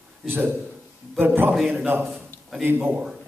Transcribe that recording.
He said, but it probably ain't enough. I need more.